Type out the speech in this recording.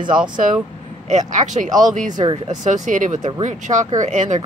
Is also, actually all these are associated with the root chakra, and they're